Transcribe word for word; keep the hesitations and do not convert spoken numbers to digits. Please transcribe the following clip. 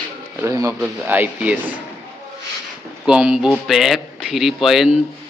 Rahim Afroz I P S combo pack three point.